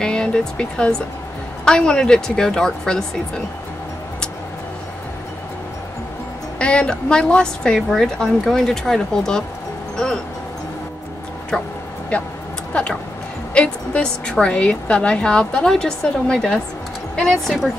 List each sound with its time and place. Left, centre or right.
0.0 s a woman's voice: centre
6.6 s a woman's voice: centre
11.5 s a woman's voice: centre
13.5 s a woman's voice: centre